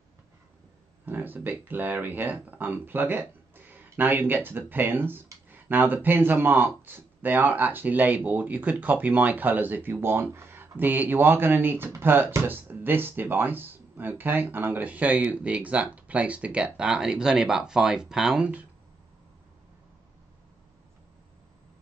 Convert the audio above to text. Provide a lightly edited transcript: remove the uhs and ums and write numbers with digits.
I know it's a bit glary here, but unplug it. Now you can get to the pins. Now the pins are marked, they are actually labelled. You could copy my colours if you want. You are going to need to purchase this device, okay, and I'm going to show you the exact place to get that, and it was only about £5.